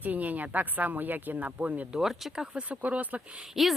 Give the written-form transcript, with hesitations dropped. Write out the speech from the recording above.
Тінення, так само, як і на помідорчиках високорослих. І